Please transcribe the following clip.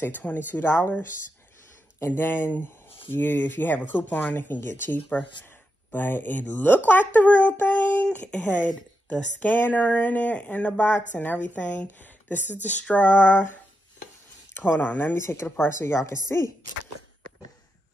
Say $22. And then if you have a coupon, it can get cheaper. But it looked like the real thing. It had the scanner in it, in the box and everything. This is the straw. Hold on, let me take it apart so y'all can see.